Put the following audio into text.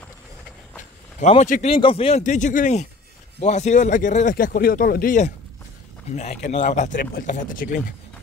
Vamos, Chiclín, confío en ti, Chiclín. Vos has sido la guerrera que has corrido todos los días. Ay, que no daba las tres vueltas, fíjate, Chiclín.